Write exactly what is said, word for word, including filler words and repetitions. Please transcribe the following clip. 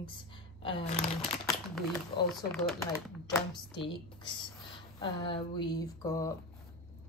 Um, we've also got like drumsticks. Uh, we've got.